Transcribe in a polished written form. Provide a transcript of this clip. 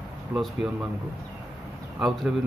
Plus ପିଅନମାନଙ୍କୁ। ଆଉ ଥରେ ବି।